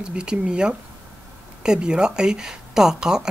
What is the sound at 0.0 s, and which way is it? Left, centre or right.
Speech, centre.